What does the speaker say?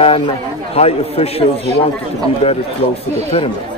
High officials who wanted to be buried close to the pyramid.